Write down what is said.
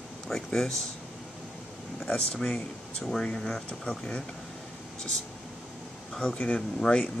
Like this. And estimate to where you're going to have to poke it in. Just poke it in right in